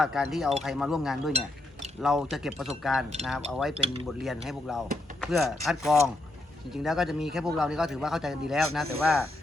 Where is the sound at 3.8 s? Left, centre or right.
Centre.